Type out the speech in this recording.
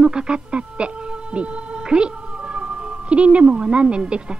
もかかったってびっくり。キリンレモンは何年にできた？